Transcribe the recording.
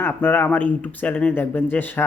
আপনারা আমার ইউটিউব চ্যানেলে দেখবেন যে